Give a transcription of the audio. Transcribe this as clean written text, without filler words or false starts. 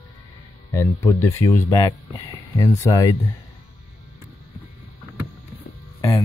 And put the fuse back inside. And